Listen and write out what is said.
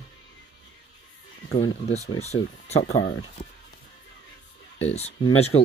Going this way. So top card is Magical